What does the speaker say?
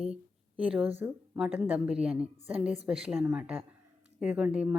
ఈరోజు mutton dum biryani Sunday special అనమాట. ఇదిగోండి.